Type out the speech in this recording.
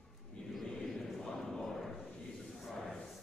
We believe in one Lord, Jesus Christ.